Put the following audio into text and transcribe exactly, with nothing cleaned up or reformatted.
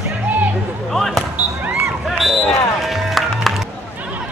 Oh.